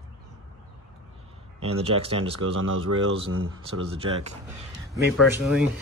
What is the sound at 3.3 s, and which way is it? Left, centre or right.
Speech, right.